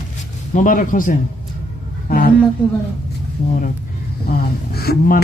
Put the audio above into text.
Mobarak Hossain. আর মোবারক। মোবারক। আর।